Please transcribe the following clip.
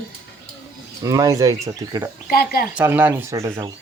नाही जायचं तिकडं. काका. चल नानी सड जाऊ.